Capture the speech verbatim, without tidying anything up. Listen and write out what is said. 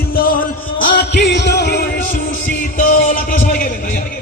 শীতল আখি দয় সুশীতল। আপনারা সবাই গাইবেন ভাইয়া।